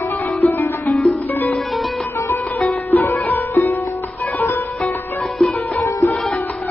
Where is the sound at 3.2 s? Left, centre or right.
Left.